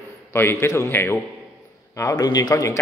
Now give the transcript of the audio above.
tùy cái thương hiệu. Đó, đương nhiên có những cái.